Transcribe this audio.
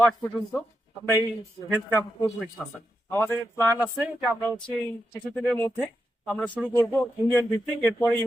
Word পর্যন্ত আমরা এই হেলথ ক্যাম্প করবো ইনশাআল্লাহ। আমাদের প্ল্যান আছে যে আমরা হচ্ছে এই কিছুদিনের মধ্যে আমরা শুরু করব ইউনিয়ন ভিত্তিক, এরপরে।